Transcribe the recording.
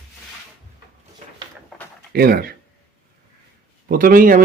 এনার। প্রথমেই আমি